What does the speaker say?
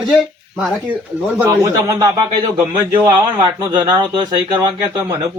મારા કે લોન ભરવાની છે. હું તમને બાપા કહી દઉં, ગમે જેવો આવો ને વાટનો જનારો તો સહી કરવા કે તો મને.